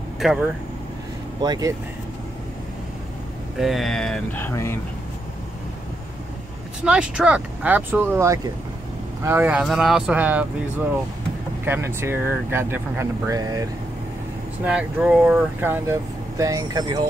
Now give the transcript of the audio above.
Cover, blanket, and I mean, it's a nice truck. I absolutely like it. Oh yeah, and then I also have these little cabinets here, got different kind of bread, snack drawer kind of thing, cubby hole.